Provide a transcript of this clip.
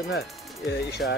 Işaret.